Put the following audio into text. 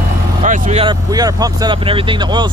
All right, so we got our pump set up and everything. The oil's